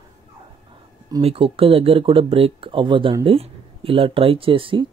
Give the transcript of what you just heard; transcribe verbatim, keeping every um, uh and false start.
మీకు ఒక్క దగ్గర కూడా బ్రేక్ అవ్వదండి. ఇలా ట్రై చేసి.